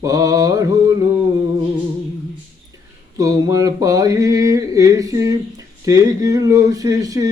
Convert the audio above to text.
পার হলো। তোমার পায়ে এসে ঠেকলো শেষে।